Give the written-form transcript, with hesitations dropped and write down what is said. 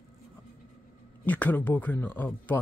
You could have woken up by.